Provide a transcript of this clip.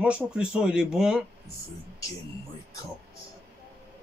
Moi, je trouve que le son, il est bon. The Game Records.